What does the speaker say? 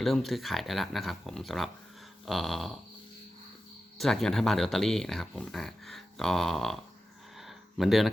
เริ่มซื้อขายได้แล้วนะครับผมสำหรับ สลากกินแบ่งรัฐบาลหรือลอตเตอรี่นะครับผม ก็ เหมือนเดิมนะ